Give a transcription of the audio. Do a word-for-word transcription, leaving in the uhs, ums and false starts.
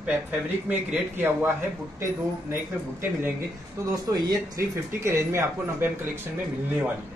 Fabric में create किया हुआ है। बुट्टे दो नेक में बुट्टे मिलेंगे। तो दोस्तों ये थ्री फिफ्टी के रेंज में आपको नव्यम कलेक्शन में मिलने वाली है।